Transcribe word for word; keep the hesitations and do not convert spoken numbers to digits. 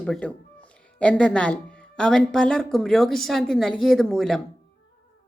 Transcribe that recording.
എന്തെന്നാൽ അവൻ പലർക്കും രോഗശാന്തി നൽകിയത് മൂലം.